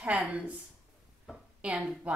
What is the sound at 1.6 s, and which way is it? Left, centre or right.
Speech, centre.